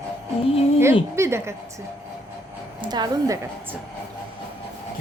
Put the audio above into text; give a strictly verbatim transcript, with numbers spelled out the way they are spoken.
হেব্বি দেখাচ্ছে, দারুণ দেখাচ্ছে।